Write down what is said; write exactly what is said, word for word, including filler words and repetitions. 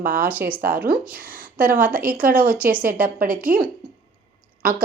బాగా చేస్తారు. తర్వాత ఇక్కడ వచ్చేసేటప్పటికి.